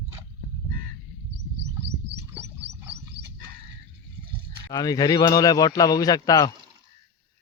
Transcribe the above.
आम्ही घरी बनवलाय बॉटला, बघू शकता.